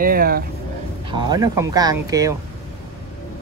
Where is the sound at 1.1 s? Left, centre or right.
Centre.